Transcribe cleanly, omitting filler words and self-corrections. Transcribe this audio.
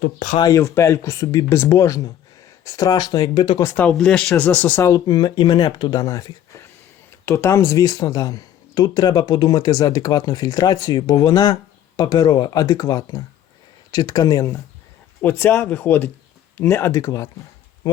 Пхає в пельку собі безбожно. Страшно, якби тако став ближче, засосало б і мене б туди нафіг. То там, звісно, да. Тут треба подумати за адекватну фільтрацію, бо вона паперова, адекватна чи тканинна. Оця виходить неадекватна.